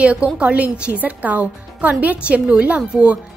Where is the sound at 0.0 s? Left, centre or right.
Centre.